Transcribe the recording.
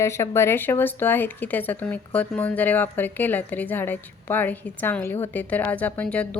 अशा बऱ्याचशा वस्तू आहेत की त्याचा तुम्ही खत म्हणून जरी वापर केला तरी झाडाची वाढ ही चांगली होते. तर आज आपण ज्या